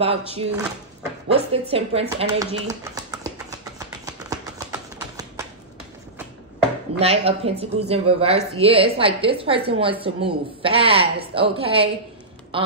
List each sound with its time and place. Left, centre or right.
0.0 s a woman's voice: right
1.3 s a sound: right
7.0 s a woman's voice: right
12.5 s quack: centre